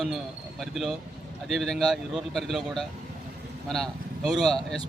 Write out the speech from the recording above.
పరిధిలో, అదేవిధంగా ఈ రూరల్ పరిధిలో కూడా మన గౌరవ ఎస్పీ.